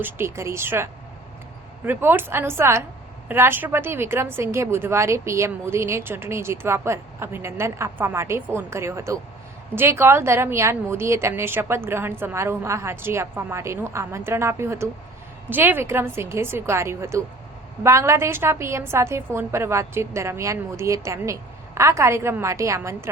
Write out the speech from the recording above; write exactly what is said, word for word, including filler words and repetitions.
પુષ્ટિ કરી છે. રિપોર્ટ્સ અનુસાર, રાષ્ટ્રપતિ વિક્રમસિંઘે બુધવારે પીએમ મોદીને ચૂંટણી જીતવા પર અભિનંદન આપવા માટે ફોન કર્યો હતો, જે કોલ દરમિયાન મોદીએ તેમને શપથ ગ્રહણ સમારોહમાં હાજરી આપવા માટેનું આમંત્રણ આપ્યું હતું, જે વિક્રમસિંઘે સ્વીકાર્યું હતું. બાંગ્લાદેશના પીએમ સાથે ફોન પર વાતચીત દરમિયાન મોદીએ તેમને આ કાર્યક્રમ માટે આમંત્રણ.